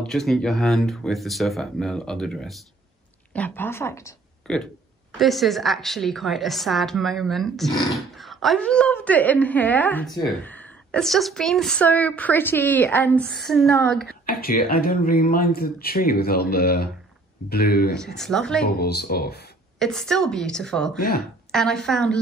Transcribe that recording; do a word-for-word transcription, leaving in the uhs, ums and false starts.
Just need your hand with the sofa and I'll do the rest. Yeah, perfect. Good. This is actually quite a sad moment. I've loved it in here. Me too. It's just been so pretty and snug. Actually, I don't really mind the tree with all the blue It's lovely. bubbles off. It's still beautiful. Yeah. And I found